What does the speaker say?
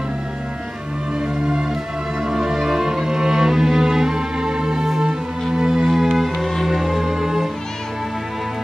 (no speech)